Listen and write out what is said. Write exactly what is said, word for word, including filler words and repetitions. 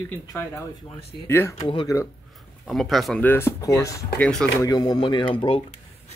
You can try it out if you want to see it. Yeah, we'll hook it up. I'm gonna pass on this, of course. Yeah. GameStop's gonna give more money and I'm broke.